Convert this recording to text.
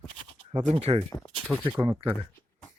Hadımköy, TOKİ konutları.